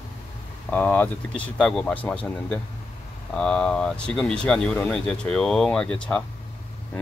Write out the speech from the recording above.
아주 듣기 싫다고 말씀하셨는데, 지금 이 시간 이후로는 이제 조용하게 차.